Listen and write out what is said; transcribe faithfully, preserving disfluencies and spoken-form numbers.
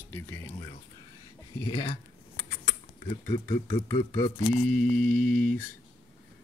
Duke ain't little. Yeah. Puppies.